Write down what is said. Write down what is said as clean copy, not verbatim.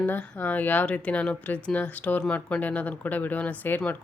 ಯಾವ ರೀತಿ ನಾನು ಫ್ರಿಜ್ನ ಸ್ಟೋರ್ ಮಾಡ್ಕೊಂಡೆ ಅನ್ನೋದನ್ನು ಕೂಡ ವಿಡಿಯೋನ ಶೇರ್ ಮಾಡ್ಕೊಂಡು.